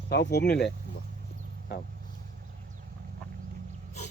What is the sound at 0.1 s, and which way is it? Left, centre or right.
Speech, left.